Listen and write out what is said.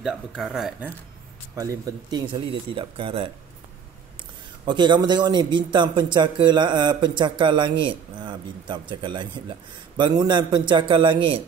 Berkarat. Paling penting sekali dia tidak berkarat. Okey, kamu tengok ni bintang pencakar langit. Ha, bintang pencakar langit pula. Bangunan pencakar langit.